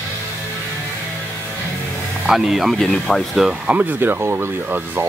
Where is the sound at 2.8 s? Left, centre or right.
Centre.